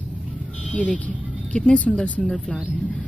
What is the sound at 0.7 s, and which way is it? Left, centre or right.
A woman's voice, left.